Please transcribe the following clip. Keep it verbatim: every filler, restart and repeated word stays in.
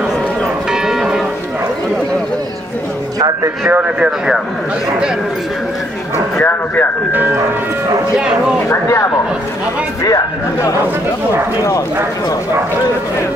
Attenzione, piano piano. Piano piano. Andiamo. Via.